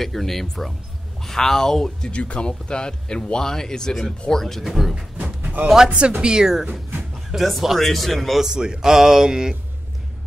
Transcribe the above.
Get your name from? How did you come up with that, and why is it important to the group? Lots of beer. Desperation, mostly.